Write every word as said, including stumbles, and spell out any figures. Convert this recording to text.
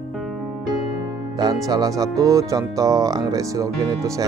Dan salah satu contoh anggrek silogen itu saya